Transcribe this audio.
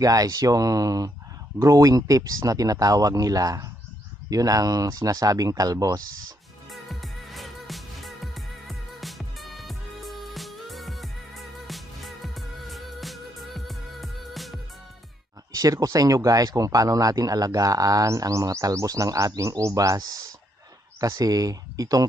Guys, yung growing tips na tinatawag nila, yun ang sinasabing talbos. Share ko sa inyo guys kung paano natin alagaan ang mga talbos ng ating ubas, kasi itong